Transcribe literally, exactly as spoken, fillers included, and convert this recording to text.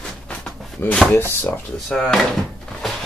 Move this off to the side.